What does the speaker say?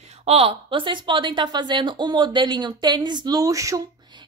Ó, vocês podem estar fazendo o modelinho tênis luxo.